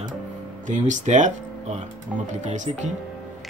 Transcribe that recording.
Tem o Stealth, ó, vamos aplicar esse aqui.